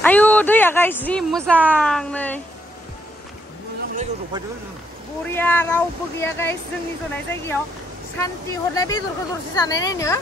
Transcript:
आयु दैया गाइस जि मोजां नै। बरिया, रावबो गैया गाइस जोंनि जनाय जायगायाव सान्थि। हरलाय बेदरखौ दरसे जानाय नायनो।